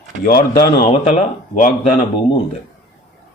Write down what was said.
యొర్దాను అవతల వాగ్దాన భూమి ఉంది.